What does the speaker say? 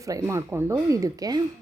Fry ಮಾಡಿಕೊಂಡು ಇದಕ್ಕೆ.